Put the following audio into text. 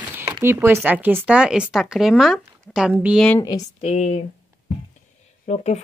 Y pues aquí está esta crema. También lo que